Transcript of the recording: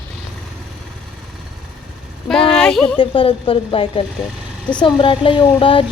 Bye करते, परत परत बाय करते. तर सम्राटला एवढा.